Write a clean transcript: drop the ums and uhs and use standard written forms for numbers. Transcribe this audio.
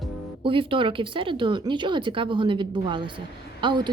У вівторок і в середу нічого цікавого не відбувалося, а от у